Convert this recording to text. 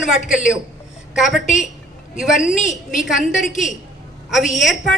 వాటికి లేవు. కాబట్టి ఇవన్నీ మీకందరికీ అవి ఏర్పాటు.